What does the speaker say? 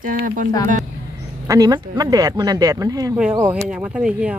จ้าบอนโบราณ อันนี้มันแดด มื้อนั้นแดดมันแฮง ไม่ออกเฮ็ดหยังมันทันได้เหี่ยว